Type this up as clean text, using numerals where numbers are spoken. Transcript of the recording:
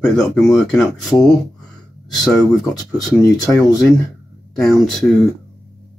Bit that I've been working at before, so we've got to put some new tails in down to